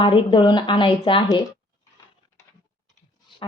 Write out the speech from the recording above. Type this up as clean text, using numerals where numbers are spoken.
बारीक दळून आणायचं आहे.